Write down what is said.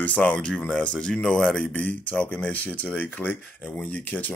The song Juvenile says, you know how they be talking that shit to they clique, and when you catch them.